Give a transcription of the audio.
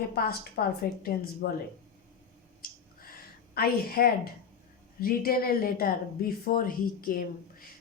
Past perfect tense বলে। I had written a letter before he came.